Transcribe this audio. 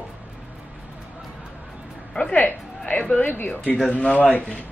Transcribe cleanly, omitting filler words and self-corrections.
Okay, I believe you. She does not like it.